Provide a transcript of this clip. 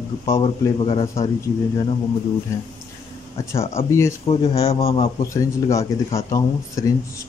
Power play वगैरह सारी चीज़ें जो है ना वो मौजूद हैं। अच्छा, अभी इसको जो है वहाँ मैं आपको सरिंज लगा के दिखाता हूँ। सरिंज।